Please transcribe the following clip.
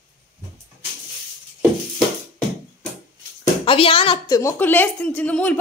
ಅವಿ ಯಾನತ್ತು ಮೊಕ್ಕಲು ಲೇಸ್ ತಿಂದು ಮೂಲ್.